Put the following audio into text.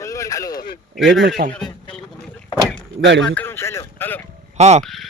Hello. एक minute थांब, गाडी. हां.